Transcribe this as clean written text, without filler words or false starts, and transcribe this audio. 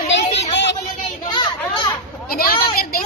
City. Hindi ako pa.